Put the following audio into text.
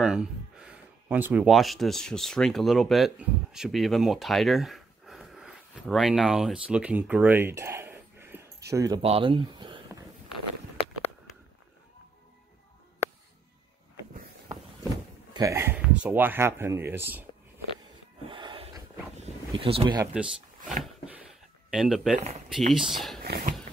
Once we wash this, she'll shrink a little bit. Should be even more tighter. Right now, it's looking great. Show you the bottom. Okay, so what happened is, because we have this end bit piece,